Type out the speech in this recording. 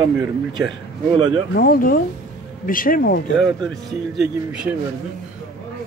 Anlamıyorum Ülker. Ne olacak? Ne oldu? Bir şey mi oldu? Ya orada bir sivilce gibi bir şey vardı.